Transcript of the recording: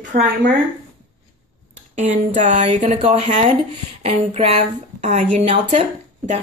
Primer, and you're gonna go ahead and grab your nail tip.